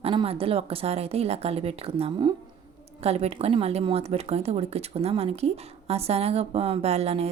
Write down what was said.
మనం మధ్యలో ఒక్కసారి అయితే ఇలా కలిపెట్టుకుందాము. కలిపెట్టుకొని మళ్ళీ మూత పెట్టుకొని అయితే ఉడికించుకుందాం. మనకి ఆ శనగ బ్యాళ్ళు అనేది.